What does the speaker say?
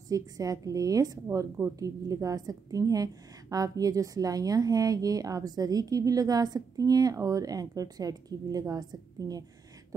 Zigzag less और गोटी भी लगा सकती हैं। आप ये जो सिलाइयाँ हैं ये आप ज़री की भी लगा सकती हैं और एंकर थ्रेड की भी लगा सकती हैं। तो।